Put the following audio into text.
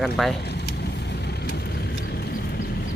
กันไป